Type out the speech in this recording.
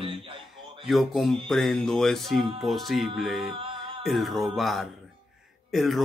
Yo comprendo, es imposible el robar.